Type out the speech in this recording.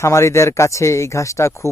খামারিদের কাছে এই ঘাসটা খুব।